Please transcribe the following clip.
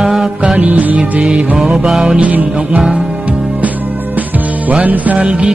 Kani Jehovaonin ong·a. Uan salgi.